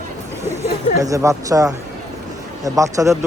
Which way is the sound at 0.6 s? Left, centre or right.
Centre.